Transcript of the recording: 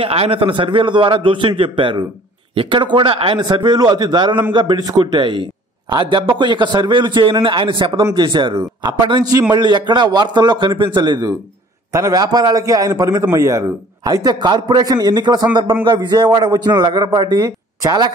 ఆయన తన సర్వేల ద్వారా జోస్యం చెప్పారు. ఇక్కడ కూడా ఆయన సర్వేలు అతి దారుణంగా బెడిసికొట్టాయి. ఆ దెబ్బకు ఇక సర్వేలు చేయనని ఆయన శపథం చేశారు. అప్పటి నుంచి మళ్లీ ఎక్కడా వార్తల్లో కనిపించలేదు. తన వ్యాపారాలకే ఆయన పరిమితమయ్యారు. అయితే కార్పొరేషన్ ఎన్నికల సందర్భంగా విజయవాడ వచ్చిన లగడపాటి చాలా